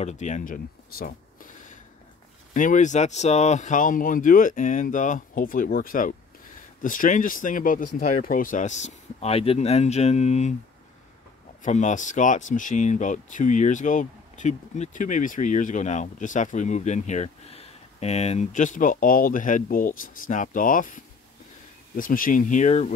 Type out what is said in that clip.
Out of the engine. So anyways, that's how I'm going to do it, and hopefully it works out. The strangest thing about this entire process, I did an engine from Scott's machine about 2 years ago, two maybe 3 years ago now, just after we moved in here, and just about all the head bolts snapped off. This machine here